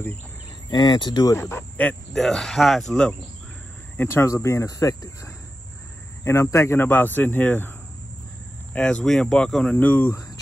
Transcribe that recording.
And to do it at the highest level in terms of being effective. And I'm thinking about sitting here as we embark on a new